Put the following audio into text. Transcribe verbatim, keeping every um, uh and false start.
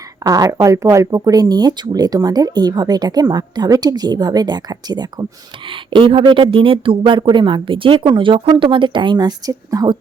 আর অল্প অল্প করে নিয়ে চুলে তোমাদের এইভাবে এটাকে মাখতে হবে, ঠিক যেইভাবে দেখাচ্ছি দেখো। এইভাবে এটা দিনে দুবার করে মাখবে, যে কোনো যখন তোমাদের টাইম আসছে।